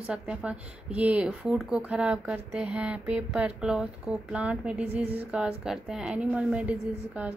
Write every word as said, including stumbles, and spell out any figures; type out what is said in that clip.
सकते हैं, ये फूड को ख़राब करते हैं, पेपर, क्लॉथ को, प्लांट में डिजीज़ काज करते हैं, एनिमल में डिजीज़ काज।